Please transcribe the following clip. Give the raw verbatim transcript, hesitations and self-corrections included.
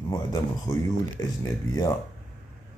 معظم الخيول الأجنبية.